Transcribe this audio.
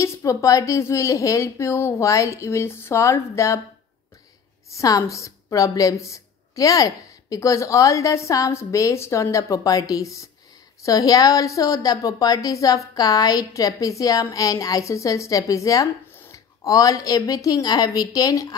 These properties will help you while you will solve the sums problems. Clear? Because all the sums based on the properties. So here also the properties of kite, trapezium and isosceles trapezium. All everything I have written.